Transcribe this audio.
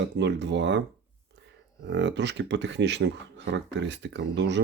02. Трошки по технічним характеристикам. Довжина.